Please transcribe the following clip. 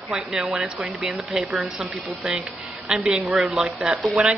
Quite know when it's going to be in the paper, and some people think I'm being rude like that. But when I